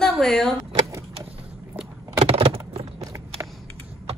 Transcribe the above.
나무예요.